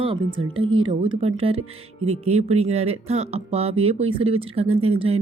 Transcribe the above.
அப்படின்னு சொல்லிட்டு ஹீரோவும் இது பண்றாரு. இதுக்கே இப்படிங்கிறாரு. தான் அப்பாவே போய் சொல்லி வச்சிருக்காங்கன்னு தெரிஞ்சா.